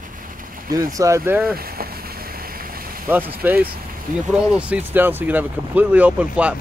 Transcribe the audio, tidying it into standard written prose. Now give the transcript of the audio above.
Get inside there. Lots of space. You can put all those seats down so you can have a completely open flat